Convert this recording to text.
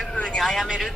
ふうに殺める。